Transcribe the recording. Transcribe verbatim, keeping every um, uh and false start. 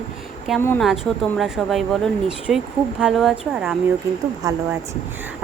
কেমন আছো তোমরা সবাই বলো? নিশ্চয়ই খুব ভালো আছো, আর আমিও কিন্তু ভালো আছি।